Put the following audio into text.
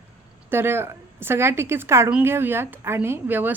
तर सगळ्या टिक्कीज काढून घेऊयात आणि व्यवस्थित.